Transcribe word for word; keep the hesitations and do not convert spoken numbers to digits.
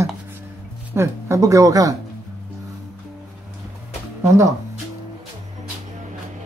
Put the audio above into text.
哎，还不给我看，王董。